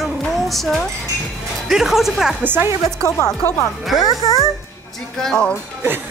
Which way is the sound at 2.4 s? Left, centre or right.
Right.